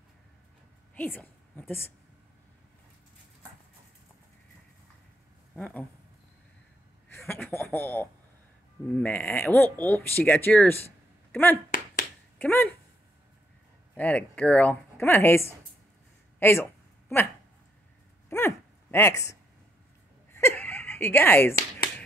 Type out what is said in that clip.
Hazel, want this? Uh-oh. Oh, man. Oh, she got yours. Come on. Come on. That a girl. Come on, Hazel. Hazel, come on. Come on. Max. You guys.